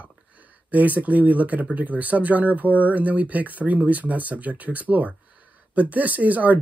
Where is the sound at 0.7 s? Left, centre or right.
Right.